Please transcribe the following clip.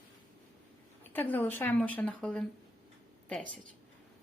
І так залишаємо ще на хвилин 10.